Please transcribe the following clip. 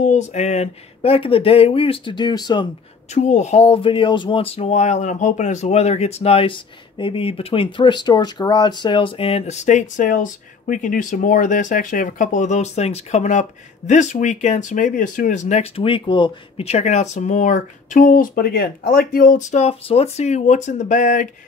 And back in the day, we used to do some tool haul videos once in a while, and I'm hoping as the weather gets nice, maybe between thrift stores, garage sales, and estate sales, we can do some more of this. I actually have a couple of those things coming up this weekend, so maybe as soon as next week we'll be checking out some more tools. But again, I like the old stuff, so let's see what's in the bag.